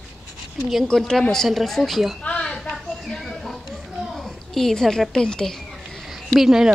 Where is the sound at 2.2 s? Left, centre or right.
Left.